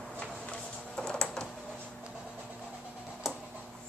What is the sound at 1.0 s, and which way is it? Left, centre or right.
Printer, centre.